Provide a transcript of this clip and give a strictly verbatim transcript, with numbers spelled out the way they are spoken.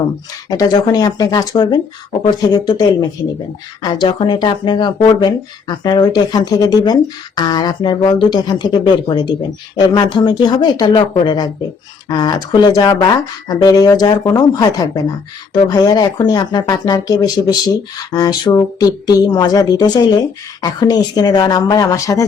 এটা যখনই আপনি কাজ করবেন, ওপর থেকে একটু তেল মেখে নেবেন। আর যখন এটা আপনি পরবেন, আপনার ওইটা এখান থেকে দিবেন আর আপনার বল দুইটা এখান থেকে বের করে দিবেন। এর মাধ্যমে কি হবে, এটা লক করে রাখবে, খুলে যাওয়া বা বেরিয়ে যাওয়ার কোনো ভয় থাকবে না। তো ভাইয়ারা, এখনই আপনার পার্টনারকে বেশি বেশি সুখ, তৃপ্তি, মজা দিতে চাইলে এখনই স্ক্রিনে দেওয়া নাম্বার আমার সাথে।